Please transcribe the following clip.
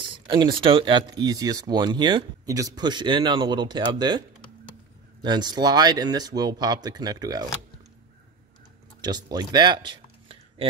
I'm going to start at the easiest one here. You just push in on the little tab there, then slide, and this will pop the connector out. Just like that.